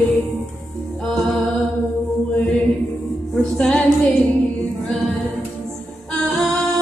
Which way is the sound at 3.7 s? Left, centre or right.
Centre.